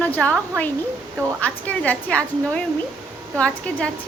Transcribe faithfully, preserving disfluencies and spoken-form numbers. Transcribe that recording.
যাওয়া হয়নি, তো আজকে যাচ্ছি, আজ নবমী, তো আজকে যাচ্ছি।